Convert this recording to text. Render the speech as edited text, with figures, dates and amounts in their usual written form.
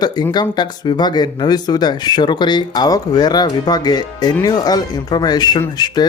તો income tax વિભાગે નવી સુવિધા શરૂ કરી. આવકવેરા વિભાગે એન્યુઅલ ઇન્ફોર્મેશન.